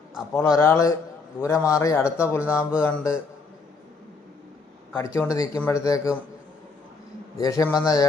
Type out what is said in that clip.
അപ്പോൾ ഒരാൾ ദൂരെ മാറി അടുത്ത പുൽനാമ്പ് കണ്ട് കടിച്ചുകൊണ്ട് നിൽക്കുമ്പോഴത്തേക്കും ദേഷ്യം വന്ന.